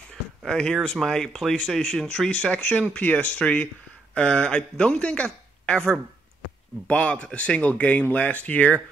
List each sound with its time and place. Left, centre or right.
0.5 s speech: centre
6.9 s speech: centre